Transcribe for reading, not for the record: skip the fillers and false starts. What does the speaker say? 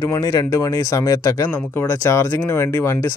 1 മണി 2 മണി സമയത്തൊക്കെ നമുക്കിവിടെ ചാർജിങ്ങിന് വേണ്ടി വണ്ടി.